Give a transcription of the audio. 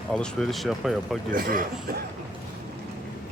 Alışveriş yapa yapa geziyoruz.